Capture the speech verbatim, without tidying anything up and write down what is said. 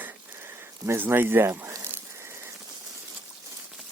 Не знайдемо.